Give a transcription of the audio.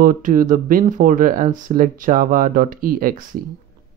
Go to the bin folder and select java.exe.